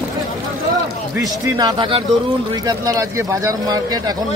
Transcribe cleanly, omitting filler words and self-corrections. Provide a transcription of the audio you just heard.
বৃষ্টি না থাকার দরুন রুই কাতলার আজকে বাজার মার্কেট এখন।